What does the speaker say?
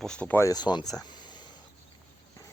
Поступає сонце.